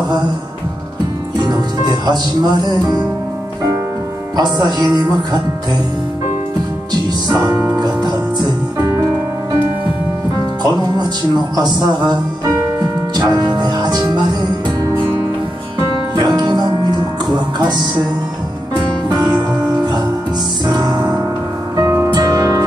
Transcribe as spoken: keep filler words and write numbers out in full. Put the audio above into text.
は祈りで始まれ、朝日に向かってじいさんが立つ。この街の朝はチャイで始まれ、ヤギのミルク沸かせ匂いがする。